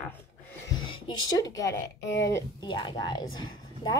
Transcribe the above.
You should get it. And yeah, guys, that.